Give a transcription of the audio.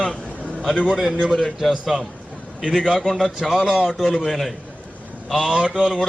అది కూడా ఎన్యూమరేట్ చేస్తాం. ఇది కాకుండా చాలా ఆటోలు పోయినాయి. ఆ ఆటోలు కూడా.